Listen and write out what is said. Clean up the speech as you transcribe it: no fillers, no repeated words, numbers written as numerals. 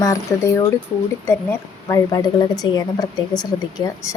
ആത്മാർത്ഥതയോട് കൂടി തന്നെ വഴിപാടുകളൊക്കെ ചെയ്യാനും പ്രത്യേകം ശ്രദ്ധിക്കുക.